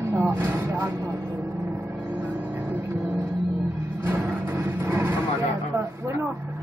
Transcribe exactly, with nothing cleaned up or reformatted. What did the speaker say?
But yeah, I can't do it. Oh my god. Yeah, but when I.